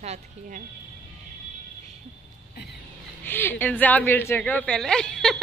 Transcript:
साथ की हैं, इनसे आप मिल चुके हो पहले।